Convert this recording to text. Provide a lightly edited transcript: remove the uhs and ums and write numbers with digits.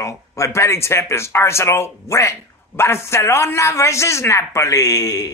My betting tip is Arsenal win. Barcelona versus Napoli.